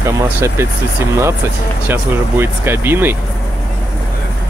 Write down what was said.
КамАЗ 65117. Сейчас уже будет с кабиной.